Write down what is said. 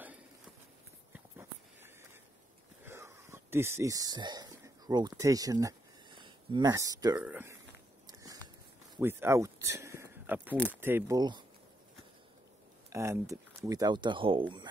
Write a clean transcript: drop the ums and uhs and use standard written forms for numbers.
This is Rotation Master without a pool table and without a home.